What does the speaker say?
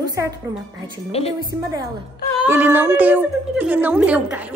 Deu certo pra uma parte, ele não deu em cima dela. Ele não deu, ele não deu.